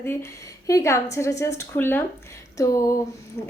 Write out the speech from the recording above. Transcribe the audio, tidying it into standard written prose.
দিয়ে এই গামছাটা জাস্ট খুললাম। তো।